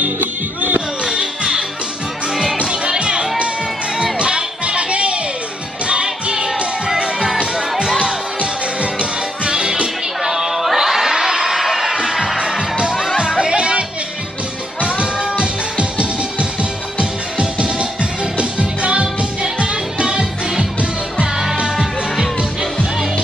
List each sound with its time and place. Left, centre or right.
0.0 s music: right
1.0 s music: right
2.6 s music: right
8.4 s music: right
10.3 s a sound: centre
11.1 s music: centre
21.6 s music: centre